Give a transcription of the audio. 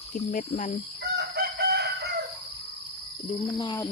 กินเม็ดมัน ดูมะนาว